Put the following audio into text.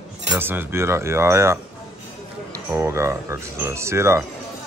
Ja sam izbirao jaja, ovoga, kako se zove, sira.